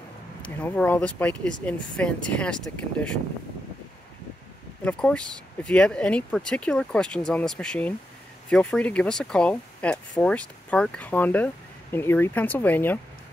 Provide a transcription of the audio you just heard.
And overall, this bike is in fantastic condition. And of course, if you have any particular questions on this machine, feel free to give us a call at Forest Park Honda in Erie, Pennsylvania.